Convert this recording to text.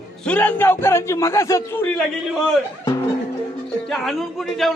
सुरेश गावकरांची मगासच चोरीला गेली होय. ते आणून कुणी ठेवलं?